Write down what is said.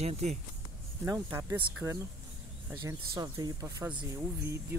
A gente não tá pescando, a gente só veio para fazer o vídeo.